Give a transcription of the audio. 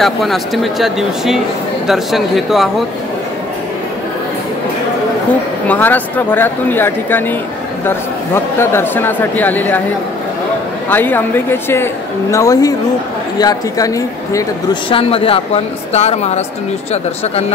आपण अष्टमीच्या दिवशी दर्शन घेतो आहोत. खूप महाराष्ट्रभरातून या ठिकाणी भक्त दर्शनासाठी आलेले आहेत. आई अंबिकेचे नवही रूप या ठिकाणी थेट दृश्यांमध्ये आपण स्टार महाराष्ट्र न्यूजच्या दर्शकांना.